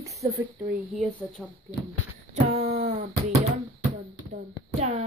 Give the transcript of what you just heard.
The victory. He is the champion. Champion. Dun, dun,